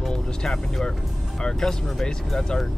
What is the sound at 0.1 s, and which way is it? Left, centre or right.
Vehicle, centre.